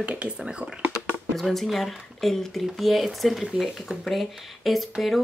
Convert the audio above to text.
Creo que aquí está mejor. Les voy a enseñar el tripié. Este es el tripié que compré. Espero